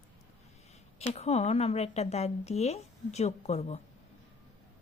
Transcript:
এখন আমরা একটা দাগ দিয়ে যোগ করব।